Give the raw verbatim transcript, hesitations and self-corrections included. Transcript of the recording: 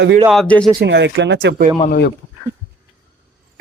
Video of చేసేసింది కదా, ఎట్లన్నా చెప్పు, ఏమన్నా నువ్వు చెప్పు.